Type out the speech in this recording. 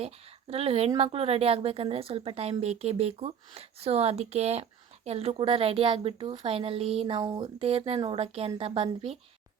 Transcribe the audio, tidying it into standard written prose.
ಅದರಲ್ಲೂ ಹೆಣ್ಮಕ್ಳು ರೆಡಿ ಆಗಬೇಕಂದ್ರೆ ಸ್ವಲ್ಪ ಟೈಮ್ ಬೇಕೇ ಬೇಕು. ಸೊ ಅದಕ್ಕೆ ಎಲ್ಲರೂ ಕೂಡ ರೆಡಿ ಆಗಿಬಿಟ್ಟು ಫೈನಲಿ ನಾವು ತೇರನ್ನ ನೋಡೋಕ್ಕೆ ಅಂತ ಬಂದ್ವಿ.